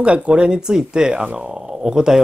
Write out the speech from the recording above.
今回これについてお答え